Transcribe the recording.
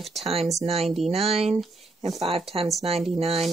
Times 99, and 5 times 99